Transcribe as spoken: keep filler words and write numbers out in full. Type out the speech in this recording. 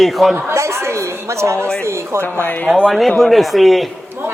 คน ได้สี่เมื่อเช้าได้สี่คน ทำไม อ๋อวันนี้เพิ่งได้สี่